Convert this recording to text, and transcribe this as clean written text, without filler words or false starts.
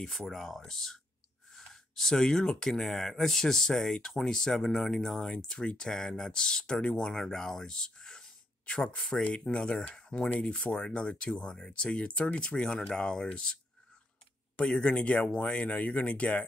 $4. So you're looking at, let's just say $27.99, $310, that's $3,100. Truck freight, another $184, another $200. So you're $3,300, but you're going to get one, you know, you're going to get